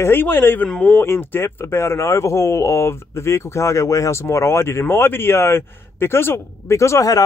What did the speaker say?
He went even more in depth about an overhaul of the vehicle cargo warehouse than what I did. In my video, because I had